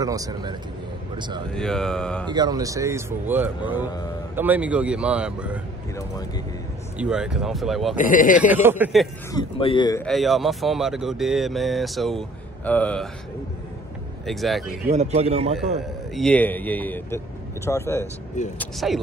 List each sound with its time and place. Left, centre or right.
0.0 s speech: centre
1.5 s speech: centre
2.2 s speech: centre
5.9 s a man's voice: centre
7.0 s speech: centre
7.9 s speech: left
8.6 s speech: centre
9.3 s a man's voice: centre
10.0 s speech: centre
14.2 s speech: centre
14.9 s a man's voice: right
16.2 s a man's voice: centre